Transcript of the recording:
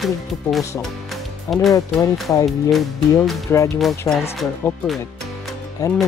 Proposal under a 25-year Build, Gradual Transfer, Operate, and